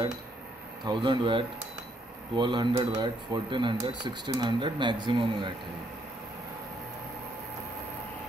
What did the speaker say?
1000 watt, 1200 watt, 1400, 1600 maximum watt है।